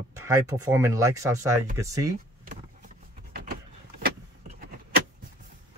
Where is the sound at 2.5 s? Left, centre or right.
Right.